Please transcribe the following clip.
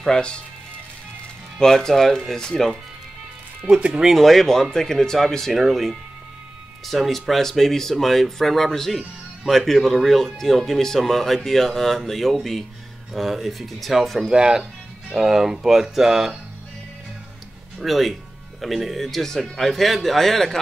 Press. But as you know, with the green label, I'm thinking it's obviously an early 70s press. Maybe my friend Robert Z might be able to give me some idea on the Obi, if you can tell from that. But really, I mean, it just I had a